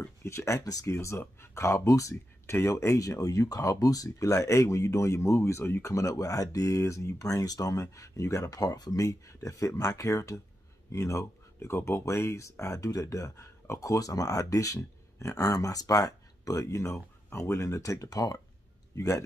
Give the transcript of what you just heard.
Get your acting skills up. Call Boosie. Tell your agent or you call Boosie. Be like, hey, when you doing your movies or you coming up with ideas and you brainstorming and you got a part for me that fit my character, you know, they go both ways. I do that there. Of course, I'm an audition and earn my spot, but, you know, I'm willing to take the part. You got